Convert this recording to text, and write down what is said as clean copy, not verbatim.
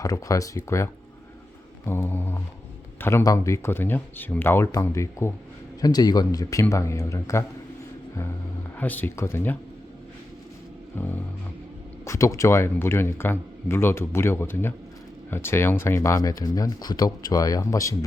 바로 구할 수 있고요. 다른 방도 있거든요. 지금 나올 방도 있고 현재 이건 이제 빈 방이에요. 그러니까 할 수 있거든요. 구독, 좋아요는 무료니까 눌러도 무료거든요. 제 영상이 마음에 들면 구독, 좋아요 한 번씩.